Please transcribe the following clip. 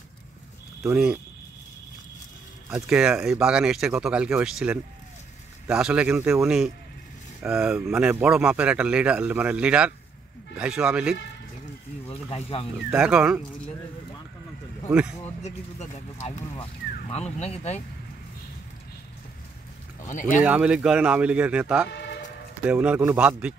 তো উনি আজকে এই বাগানে এসছে, গতকালকেও এসেছিলেন। তা আসলে কিন্তু উনি মানে বড় মাপের একটা লিডার, মানে লিডার ঘাইসো আওয়ামী লীগ। তা এখন মানুষ নাকি তাই উনি আওয়ামী লীগ করেন, আওয়ামী লীগের নেতা। তো ওনার কোনো ভাত।